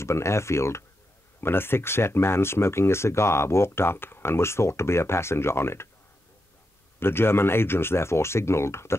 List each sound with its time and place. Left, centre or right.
0.0 s speech: left
7.0 s speech: left